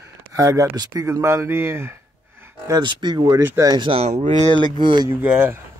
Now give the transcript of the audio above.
I got the speakers mounted in. Got the speaker where this thing sound really good, you guys.